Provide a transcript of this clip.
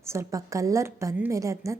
ಸ್ವಲ್ಪ ಕಲ್ಲರ್ ಬಂದಮೇಲೆ ಅದನ್ನ.